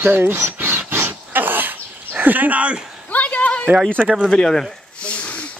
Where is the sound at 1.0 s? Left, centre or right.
Right.